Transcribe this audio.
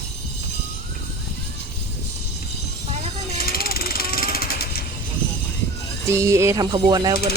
ไปแล้วค่ะนะสวัสดีค่ะ GEA ทำขบวนนะครับวัน